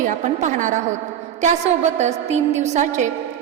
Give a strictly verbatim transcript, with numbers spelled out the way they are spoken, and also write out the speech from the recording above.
आपण पाहणार आहोत. त्यासोबतच तीन दिवसाचे.